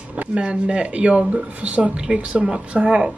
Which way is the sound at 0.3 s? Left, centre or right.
Centre.